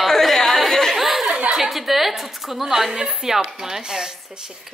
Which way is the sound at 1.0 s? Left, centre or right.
Centre.